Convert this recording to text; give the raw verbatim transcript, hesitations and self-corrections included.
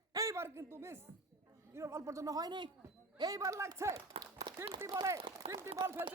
এইবার কিন্তু মিস, অল্পের জন্য হয়নি। এইবার লাগছে, তিনটি বলে তিনটি বল ফেলছে।